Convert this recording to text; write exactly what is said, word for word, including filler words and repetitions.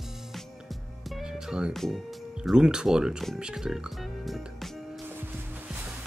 지금 상황이고 룸 투어를 좀 시켜드릴까 합니다.